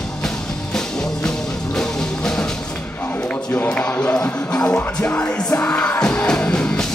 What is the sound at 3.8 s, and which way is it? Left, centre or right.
Music, left.